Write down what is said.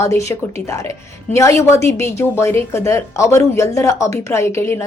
ಆದೇಶ ಕೊಟ್ಟಿದ್ದಾರೆ. ನ್ಯಾಯವಾದಿ ಬಿಯು ಬೈರೇಕದರ್ ಅವರು ಎಲ್ಲರ ಅಭಿಪ್ರಾಯ ಕೇಳಿ.